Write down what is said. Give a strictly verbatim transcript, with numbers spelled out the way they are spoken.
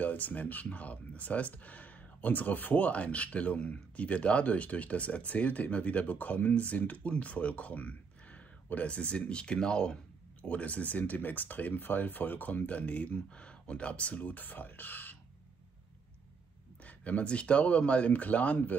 Als Menschen haben. Das heißt, unsere Voreinstellungen, die wir dadurch durch das Erzählte immer wieder bekommen, sind unvollkommen oder sie sind nicht genau oder sie sind im Extremfall vollkommen daneben und absolut falsch. Wenn man sich darüber mal im Klaren wird,